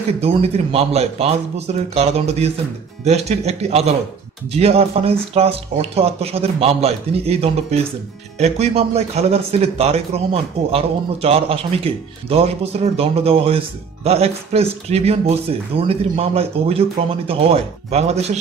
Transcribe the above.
দুর্নীতির মামলায় 5 বছরের কারাদণ্ড দিয়েছেন দেশটির একটি আদালত। জিয়া অরফানেজ ট্রাস্ট অর্থ আত্মসাতের মামলায় তিনি এই দণ্ড পেয়েছেন। একই মামলায় খালেদার ছেলে তারেক রহমান ও আরও অন্য 4 আসামিকে 10 বছরের দণ্ড দেওয়া হয়েছে। The express Tribune বলছে, দুর্নীতির মামলায় অভিযোগ প্রমাণিত হওয়ায় বাংলাদেশের